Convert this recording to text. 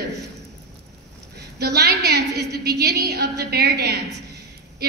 The line dance is the beginning of the bear dance. It